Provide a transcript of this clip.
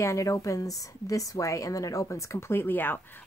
Again, it opens this way and then it opens completely out.